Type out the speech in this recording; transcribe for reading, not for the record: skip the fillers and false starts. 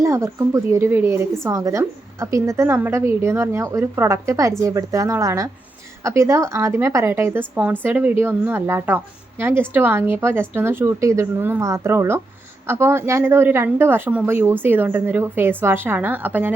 എല്ലാവർക്കും പുതിയൊരു വീഡിയോയിലേക്ക് സ്വാഗതം. അപ്പോൾ ഇന്നത്തെ നമ്മുടെ വീഡിയോ എന്ന് പറഞ്ഞാൽ ഒരു പ്രൊഡക്റ്റ് പരിചയപ്പെടുത്തുക എന്നുള്ളതാണ്. അപ്പോൾ ഇത് ആദ്യമേ പറയട്ടെ, ഇത് സ്പോൺസേഡ് വീഡിയോ ഒന്നും അല്ല കേട്ടോ. ഞാൻ ജസ്റ്റ് വാങ്ങിയപ്പോൾ ജസ്റ്റ് ഒന്ന് ഷൂട്ട് ചെയ്തിടുന്നു എന്ന് മാത്രമേ ഉള്ളൂ. അപ്പോൾ ഞാനിത് ഒരു 2 വർഷം മുമ്പ് യൂസ് ചെയ്തുകൊണ്ടിരുന്നൊരു ഫേസ് വാഷാണ്. അപ്പോൾ ഞാൻ